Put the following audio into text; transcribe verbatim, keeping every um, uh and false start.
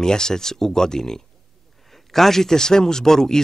Mjesec u godini. Kažite svemu zboru.